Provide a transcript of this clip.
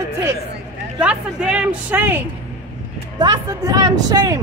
That's a damn shame. That's a damn shame.